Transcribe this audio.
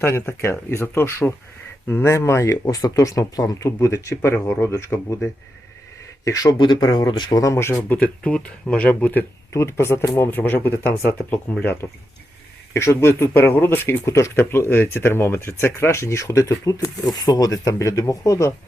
Питання таке, і за те, що немає остаточного плану, тут буде чи перегородочка буде. Якщо буде перегородочка, вона може бути тут, може бути тут поза термометром, може бути там за теплоакумулятором. Якщо буде тут перегородочка і в куточку ці термометри, це краще, ніж ходити тут, обслуговувати там біля димохода.